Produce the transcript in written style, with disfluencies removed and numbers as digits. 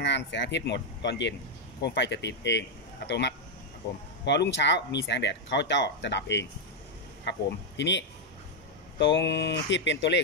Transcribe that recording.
งานแสงอาทิตย์หมดตอนเย็นโคมไฟจะติดเองอัตโนมัติครับผมพอรุ่งเช้ามีแสงแดดเขาจะดับเอง ครับผมทีนี้ ตรงที่เป็นตัวเลข